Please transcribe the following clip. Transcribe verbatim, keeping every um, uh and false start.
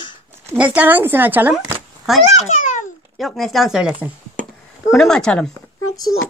Neslihan hangisini açalım? Hangisini? Açalım. Yok, Neslihan söylesin. Bunu mu açalım? Çilek.